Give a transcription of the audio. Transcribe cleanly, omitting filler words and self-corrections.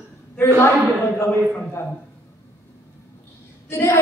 their livelihood away from them. Today,